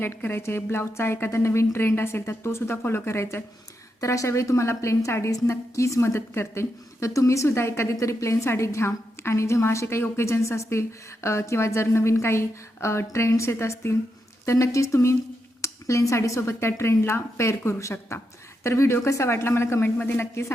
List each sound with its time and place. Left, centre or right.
0.0 s a woman's voice: left
4.0 s a woman's voice: left
7.4 s a woman's voice: left